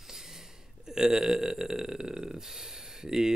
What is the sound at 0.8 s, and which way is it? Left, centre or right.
Speech, centre.